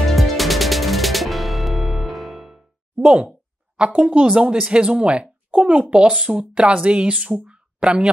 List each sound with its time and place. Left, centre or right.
0.1 s music: centre
3.2 s a sound: right
4.3 s a child's voice: centre
6.1 s speech: centre
6.5 s a child's voice: right
7.4 s a sound: centre